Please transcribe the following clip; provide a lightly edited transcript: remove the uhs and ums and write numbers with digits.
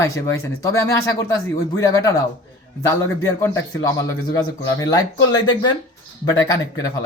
হিসেবে হয়েছে। তবে আমি আশা করতেছি ওই বুইরা বেটারাও যার লগে বিয়ার কন্ট্যাক্ট ছিল আমার লগে যোগাযোগ করো, আমি লাইভ করলেই দেখবেন বেটা কানেক্ট করে ফেলা।